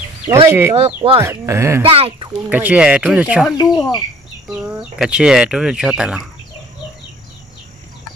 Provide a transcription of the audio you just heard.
Cái chị chú cho cái chị chú cho tại lòng.